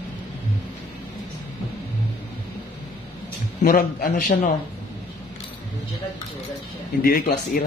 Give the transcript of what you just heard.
Murag ano siya, no? Hindi ay class A.